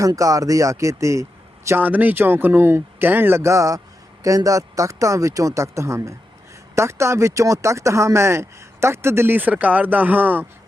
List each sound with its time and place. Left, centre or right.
0.2 s a man's voice: right
1.7 s speech: right